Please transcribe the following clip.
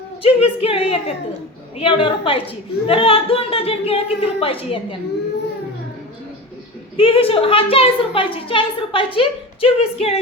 24 केळं येतात एवढ्या रुपयाची, तर 2 डझन केळं किती रुपयाची येतात? ती हिशोब. हा, 40 रुपयाची, 40 रुपयाची 24 केळं.